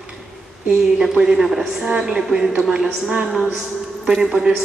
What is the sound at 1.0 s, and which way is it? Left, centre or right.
A woman's voice, centre.